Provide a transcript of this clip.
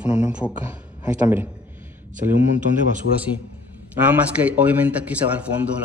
No enfoca. Ahí está, miren. Salió un montón de basura así. Nada más que obviamente aquí se va al fondo.